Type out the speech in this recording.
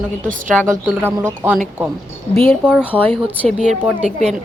কিন্তু স্ট্রাগল তুলনামূলক অনেক কম। বিয়ের পর হয় হচ্ছে, বিয়ের পর দেখবেন।